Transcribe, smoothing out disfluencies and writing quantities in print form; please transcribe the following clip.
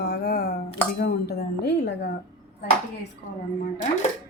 బాగా ఇదిగా ఉంటుందండి. ఇలాగా లైట్గా వేసుకోవాలన్నమాట.